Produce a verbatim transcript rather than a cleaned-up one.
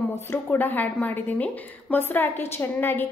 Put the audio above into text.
ಮೊಸರು ಕೂಡ ಆ್ಯಡ್ ಮಾಡಿದ್ದೀನಿ. ಮೊಸರು ಹಾಕಿ ಚೆನ್ನಾಗಿ.